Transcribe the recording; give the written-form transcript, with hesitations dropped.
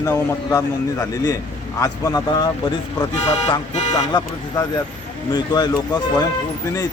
नवमतदार नोंदणी झालेली आहे. आज पण आता बरीच प्रतिसाद खूप चांगला प्रतिसाद यात मिळतो आहे. लोक स्वयंस्फूर्तीने.